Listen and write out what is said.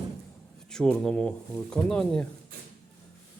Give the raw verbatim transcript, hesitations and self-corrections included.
В чорному виконанні.